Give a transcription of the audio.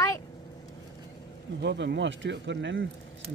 Nu håber jeg, mor har styr på den anden. Så.